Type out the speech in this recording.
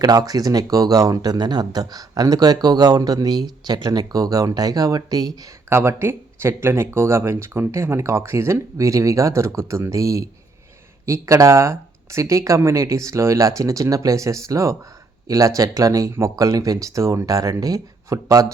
ఇక్కడ ఆక్సిజన్ ఎక్కువగా ఉంటుందని అర్థం. అందుకు ఎక్కువగా ఉంటుంది, చెట్లను ఎక్కువగా ఉంటాయి కాబట్టి. కాబట్టి చెట్లను ఎక్కువగా పెంచుకుంటే మనకి ఆక్సిజన్ విరివిగా దొరుకుతుంది. ఇక్కడ సిటీ కమ్యూనిటీస్లో ఇలా చిన్న చిన్న ప్లేసెస్లో ఇలా చెట్లని మొక్కల్ని పెంచుతూ ఉంటారండి. ఫుట్పాత్.